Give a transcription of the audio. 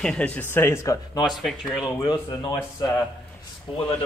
As you see, it's got nice factory alloy wheels, a nice spoiler.